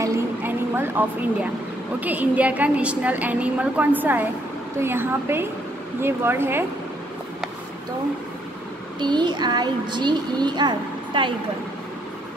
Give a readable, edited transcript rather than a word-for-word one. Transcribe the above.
Animal of India. Okay, India का national animal कौन सा है? तो यहाँ पे ये वर्ड है तो TIGER, tiger.